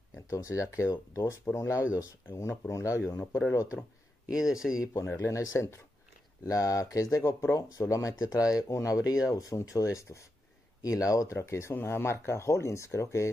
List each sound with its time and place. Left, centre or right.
0.3 s speech: left
4.3 s speech: centre
5.1 s speech: left
11.3 s speech: left